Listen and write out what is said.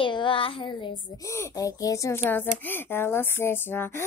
Ela.